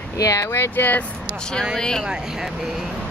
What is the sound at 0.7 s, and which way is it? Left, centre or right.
Speech, left.